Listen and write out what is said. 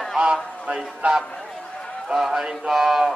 អស់បីស្ដាប់ក៏ហើយក៏។